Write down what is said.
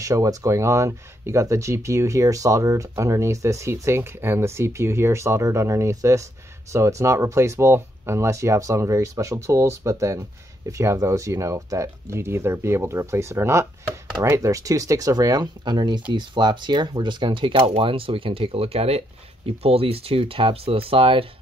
Show what's going on. You got the GPU here soldered underneath this heatsink and the CPU here soldered underneath this. So it's not replaceable unless you have some very special tools, but then if you have those, you know that you'd either be able to replace it or not. All right, there's two sticks of RAM underneath these flaps here. We're just going to take out one so we can take a look at it. You pull these two tabs to the side.